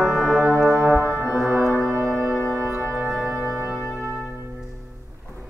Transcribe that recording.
(no speech)